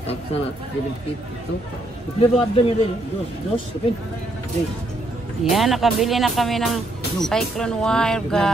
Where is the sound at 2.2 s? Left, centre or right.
Centre.